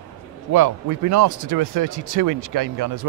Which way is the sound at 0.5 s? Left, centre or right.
Right.